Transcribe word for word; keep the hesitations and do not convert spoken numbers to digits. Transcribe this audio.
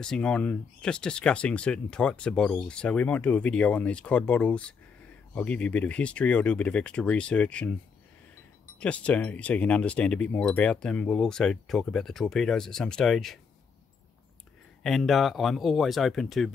On just discussing certain types of bottles. So we might do a video on these cod bottles. I'll give you a bit of history, I'll do a bit of extra research, and just so, so you can understand a bit more about them. We'll also talk about the torpedoes at some stage. And uh, I'm always open to